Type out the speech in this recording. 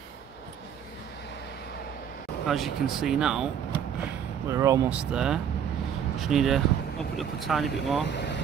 As you can see now, we're almost there. Just need to open it up a tiny bit more.